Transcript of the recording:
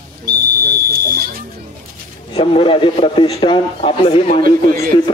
शंभूराजे प्रतिष्ठान आपलं हे मांडवी कुस्ती.